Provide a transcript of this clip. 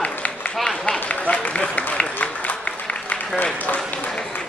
Time. Back position. Okay.